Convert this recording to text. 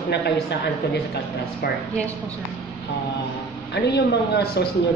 Na kayo sa unconditional cash transfer. Yes po, sir. Ano yung mga source niyo?